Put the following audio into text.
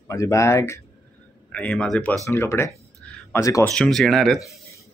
माझी बॅग आणि हे माझे पर्सनल कपडे. माझे कॉस्ट्युम्स येणार आहेत.